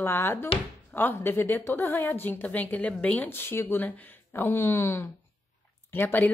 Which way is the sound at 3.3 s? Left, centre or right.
Left.